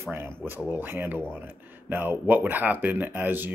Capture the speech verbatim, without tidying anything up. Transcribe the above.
With a little handle on it. Now, what would happen as you